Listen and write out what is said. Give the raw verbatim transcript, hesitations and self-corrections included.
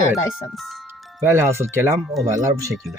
Evet. Velhasıl kelam olaylar bu şekilde.